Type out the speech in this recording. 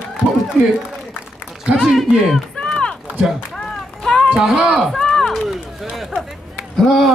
예, 같이 예. 자, 하나, 하나.